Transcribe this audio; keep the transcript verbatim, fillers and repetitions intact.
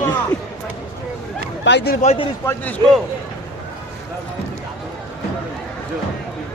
পঁয়ত্রিশ পঁয়ত্রিশ পঁয়ত্রিশ গো।